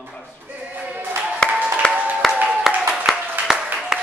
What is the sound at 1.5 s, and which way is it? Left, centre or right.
Applause, right.